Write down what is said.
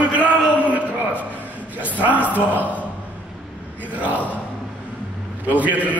Игра волнует кровь. Я странствовал, играл. Был ветреный.